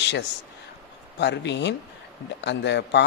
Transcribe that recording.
Dishes. Parveen அந்த.